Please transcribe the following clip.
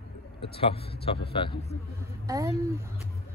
A tough, tough affair.